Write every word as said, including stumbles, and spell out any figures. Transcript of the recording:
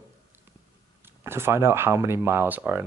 To find out how many miles are in